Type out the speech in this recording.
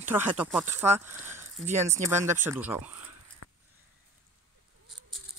Trochę to potrwa, więc nie będę przedłużał.